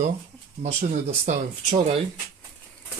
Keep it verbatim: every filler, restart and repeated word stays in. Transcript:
Maszynę dostałem wczoraj.